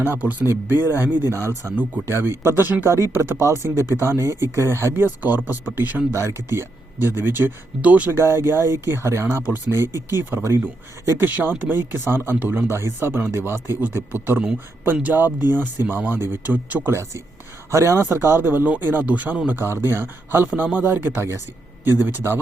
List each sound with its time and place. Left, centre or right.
0.0 s speech: right
6.1 s speech: right
8.1 s speech: right
11.2 s speech: right
17.7 s speech: right
19.5 s speech: right